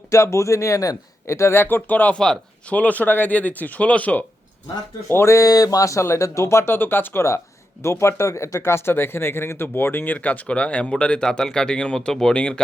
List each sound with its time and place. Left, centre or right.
0.1 s speech: left
2.1 s speech: centre
2.6 s speech: left
5.0 s speech: left
6.7 s speech: left; by 12.5 s centre